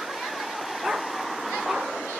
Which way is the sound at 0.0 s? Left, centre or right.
Centre.